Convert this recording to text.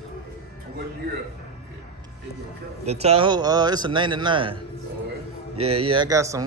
What year is your truck? The Tahoe, it's a 99. Oh, yeah. Yeah, I got some.